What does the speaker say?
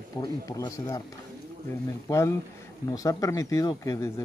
Y por la SEDARPA, en el cual nos ha permitido que desde